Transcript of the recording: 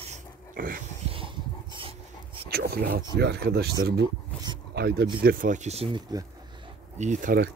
Çok rahatlıyor arkadaşlar. Bu ayda bir defa kesinlikle iyi tarak.